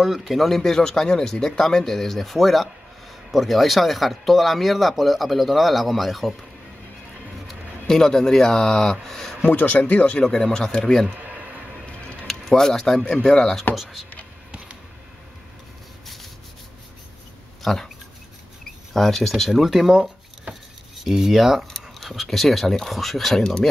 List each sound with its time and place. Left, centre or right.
0.0 s speech: centre
7.8 s speech: centre
9.4 s speech: left
10.1 s speech: centre
12.3 s speech: centre
17.6 s speech: centre
18.9 s speech: centre